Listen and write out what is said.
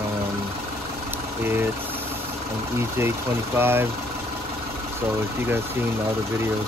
It's an EJ25. So if you guys seen the other videos,